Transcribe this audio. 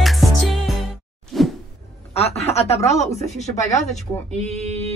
Отобрала у Софиши повязочку и...